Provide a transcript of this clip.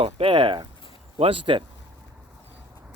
Back. One step.